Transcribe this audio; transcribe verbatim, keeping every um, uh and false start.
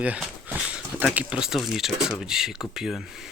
Taki prostowniczek sobie dzisiaj kupiłem.